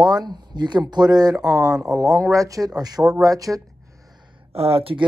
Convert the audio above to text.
One, you can put it on a long ratchet or short ratchet to get